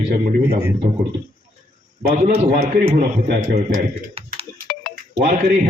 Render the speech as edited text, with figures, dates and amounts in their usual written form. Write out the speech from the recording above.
म्हणजे मी ताबडतोब करतो. बाजूलाच वारकरी म्हणून आपण त्यावेळी तयार केलं. वारकरी.